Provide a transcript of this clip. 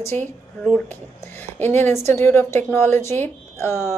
Roorkee. Indian Institute of Technology.